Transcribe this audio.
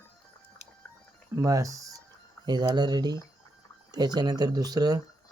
बस, हे झालं रेडी. त्याच्यानंतर दुसरं.